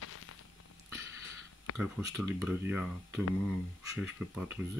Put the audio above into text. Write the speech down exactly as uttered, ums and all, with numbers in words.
Care folosește librăria T M șaisprezece patruzeci.